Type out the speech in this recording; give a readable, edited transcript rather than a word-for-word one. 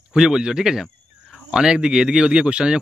খুঁজে বলছিল, ঠিক আছে? অনেক দিকে এদিকে ওদিকে কোশ্চেন।